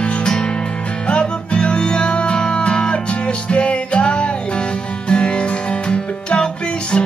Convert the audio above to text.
Of a million tear-stained eyes. But don't be